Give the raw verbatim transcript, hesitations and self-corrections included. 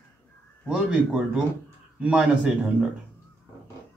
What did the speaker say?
will be equal to minus eight hundred.